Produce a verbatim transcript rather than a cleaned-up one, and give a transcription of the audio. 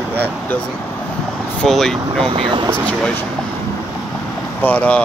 That doesn't fully know me or my situation. But, uh,